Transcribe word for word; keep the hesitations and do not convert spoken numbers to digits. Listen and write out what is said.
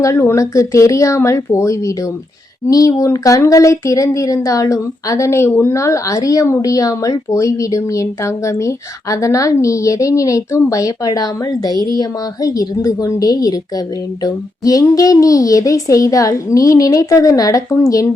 உனக்கு தெரியாமல் போய்விடும். நீ உன் கண்களை திறந்திருந்தாலும் அதனை உன்னால் அறிய முடியாமல் போய்விடும் என் தங்கமே. அதனால் நீ எதை நினைத்தும் பயப்படாமல் தைரியமாக இருந்து கொண்டே இருக்க வேண்டும். எங்கே நீ எதை செய்தால் நீ நினைத்தது நடக்கும்.